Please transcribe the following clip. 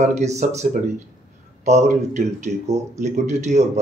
की सबसे बड़ी पावर यूटिलिटी को लिक्विडिटी और।